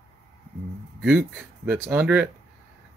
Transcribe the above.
gook that's under it.